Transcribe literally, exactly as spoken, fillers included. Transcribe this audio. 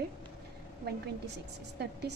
One twenty six is thirty.